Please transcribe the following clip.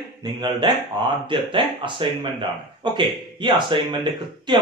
നിങ്ങളുടെ ആദ്യത്തെ അസൈൻമെന്റ് ആണ്. ഓക്കെ, ഈ അസൈൻമെന്റ് കൃത്യമായി.